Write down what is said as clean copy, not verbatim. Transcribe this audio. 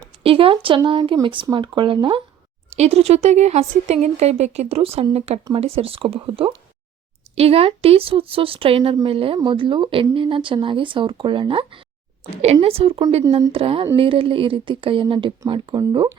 ಈಗ ಚೆನ್ನಾಗಿ ಮಿಕ್ಸ್ ಮಾಡ್ಕೊಳ್ಳೋಣ. ಇದ್ರ ಜೊತೆಗೆ ಹಸಿ ತೆಂಗಿನಕಾಯಿ ಬೇಕಿದ್ದರೂ ಸಣ್ಣ ಕಟ್ ಮಾಡಿ ಸೇರಿಸ್ಕೋಬಹುದು. ಈಗ ಟೀ ಸೋದಿಸೋ ಸ್ಟ್ರೈನರ್ ಮೇಲೆ ಮೊದಲು ಎಣ್ಣೆನ ಚೆನ್ನಾಗಿ ಸವರ್ಕೊಳ್ಳೋಣ. ಎಣ್ಣೆ ಸವರ್ಕೊಂಡಿದ ನಂತರ ನೀರಲ್ಲಿ ಈ ರೀತಿ ಕೈಯನ್ನು ಡಿಪ್ ಮಾಡಿಕೊಂಡು.